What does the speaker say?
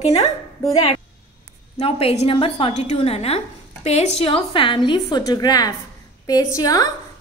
ఓకేనా? Do that. Now page number 42 నాన్న. Paste your family photograph. Paste your